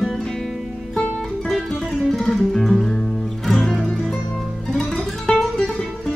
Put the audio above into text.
(no speech)